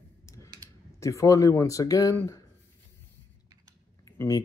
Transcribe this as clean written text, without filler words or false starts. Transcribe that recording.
Tifoli once again.